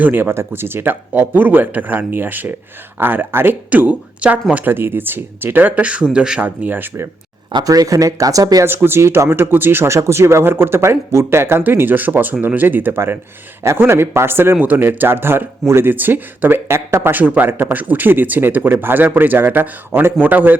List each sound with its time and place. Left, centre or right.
0.0 s speech: right; by 6.4 s centre
6.4 s speech: right
7.6 s speech: right
8.6 s speech: right
19.9 s speech: right
20.2 s speech: right